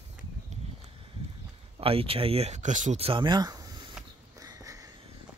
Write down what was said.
Aici e căsuța mea.